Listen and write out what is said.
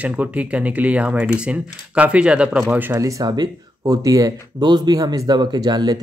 को ठीक करने के लिए यह मेडिसिन काफ़ी ज़्यादा प्रभावशाली साबित होती है। डोज भी हम इस दवा के जान लेते।